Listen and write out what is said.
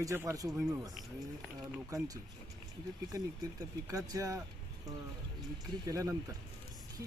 च्या पार्श्वभूमीवर आणि लोकांची जे पिकं निघतील त्या पिकाच्या विक्री केल्यानंतर.